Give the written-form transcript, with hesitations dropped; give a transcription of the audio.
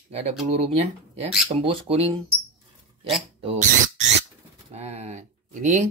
Nggak ada bulu rumnya ya, tembus kuning ya, tuh. Nah, ini.